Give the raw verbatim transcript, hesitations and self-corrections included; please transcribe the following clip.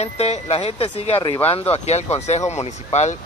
La gente sigue arribando aquí al Consejo Municipal.